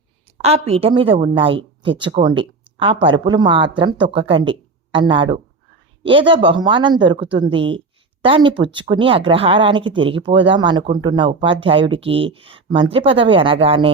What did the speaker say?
ఆ పీట మీద ఉన్నాయి, తెచ్చుకోండి. ఆ పరుపులు మాత్రం తొక్కకండి అన్నాడు. ఏదో బహుమానం దొరుకుతుంది, దాన్ని పుచ్చుకుని అగ్రహారానికి తిరిగిపోదాం అనుకుంటున్న ఉపాధ్యాయుడికి మంత్రి పదవి అనగానే.